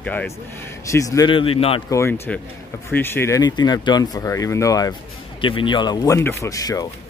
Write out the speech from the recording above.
Guys, she's literally not going to appreciate anything I've done for her, even though I've given y'all a wonderful show.